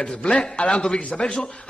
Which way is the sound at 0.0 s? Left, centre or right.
Left.